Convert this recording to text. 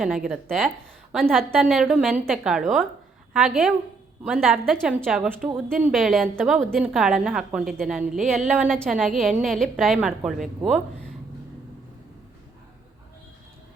ಚೆನ್ನಾಗಿರುತ್ತೆ. ಒಂದು 10-12 ಮೆಂತೆಕಾಳು, ಹಾಗೆ ಒಂದು ಅರ್ಧ ಚಮಚ ಆಗೋಷ್ಟು ಉದ್ದಿನ ಬೇಳೆ ಅಥವಾ ಉದ್ದಿನ ಕಾಳನ್ನು ಹಾಕ್ಕೊಂಡಿದ್ದೆ ನಾನಿಲ್ಲಿ. ಎಲ್ಲವನ್ನು ಚೆನ್ನಾಗಿ ಎಣ್ಣೆಯಲ್ಲಿ ಫ್ರೈ ಮಾಡ್ಕೊಳ್ಬೇಕು.